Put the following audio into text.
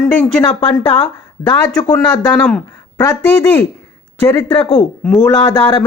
పండించిన పంట, దాచుకున్న ధనం ప్రతిదీ చరిత్రకు మూలాధారమే.